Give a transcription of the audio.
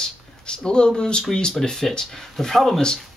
It's a little bit of squeeze, but it fits. The problem is,